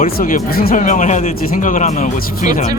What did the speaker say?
머릿속에 무슨 설명을 해야 될지 생각을 하느라고 집중이 잘 안.